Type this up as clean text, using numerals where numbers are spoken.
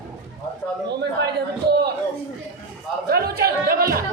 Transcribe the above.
Moment पाहिजे तो. चल उचल डबल.